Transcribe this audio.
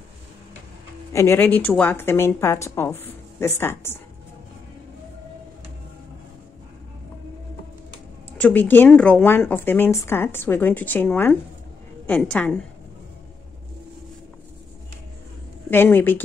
And we're ready to work the main part of the skirt. To begin row 1 of the main skirt, we're going to chain 1 and turn. Then we begin.